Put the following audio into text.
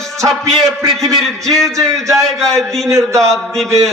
ছাপিয়ে পৃথিবীর যে যে জায়গায় দ্বীনের দাওয়াত দিবে।